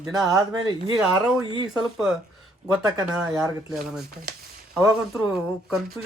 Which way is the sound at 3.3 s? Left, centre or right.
Centre.